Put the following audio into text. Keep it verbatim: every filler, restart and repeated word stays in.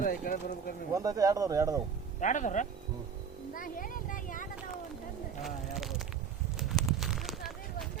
ಒಂದೈತೆ, ಎರಡದವ್ರು ಎರಡದವು. ಎರಡದವ್ರ? ನಾ ಹೇಳಿಲ್ಲ, ಯಾರದಾವ ಅಂತಂದು. ಹಾಂ, ಎರಡು.